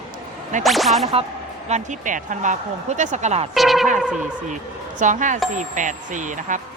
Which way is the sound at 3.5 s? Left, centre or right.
Centre.